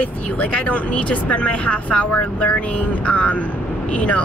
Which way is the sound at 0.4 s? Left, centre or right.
Left.